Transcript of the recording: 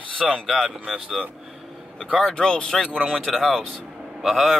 Something gotta be messed up. The car drove straight when I went to the house. But however,